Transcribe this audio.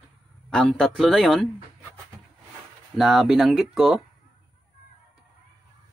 Ang tatlo na yon na binanggit ko.